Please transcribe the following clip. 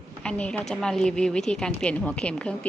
อันนี้เราจะมารีวิววิธีการเปลี่ยนหัวเข็มเครื่อง